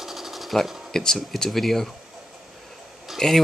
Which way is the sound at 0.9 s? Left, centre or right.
Centre.